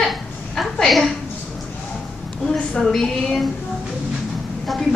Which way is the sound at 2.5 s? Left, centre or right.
Centre.